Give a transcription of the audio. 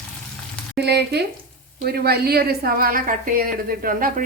ഇതിലേക്ക് ഒരു വലിയൊരു സവാള കട്ട് ചെയ്തെടുത്തിട്ടുണ്ട്. അപ്പോൾ